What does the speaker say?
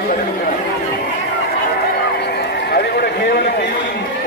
అది కూడా కేవలం.